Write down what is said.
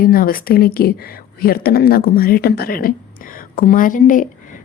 അവസ്ഥയിലേക്ക് ഉയർത്തണം എന്നാ കുമാരേട്ടൻ പറയണേ. കുമാരന്റെ.